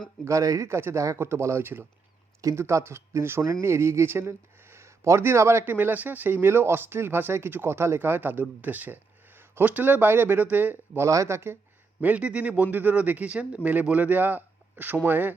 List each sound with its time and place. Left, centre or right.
0.3 s speech: right
0.7 s speech: right
2.6 s speech: right
5.6 s speech: right
9.6 s speech: right
11.0 s speech: right
11.9 s speech: right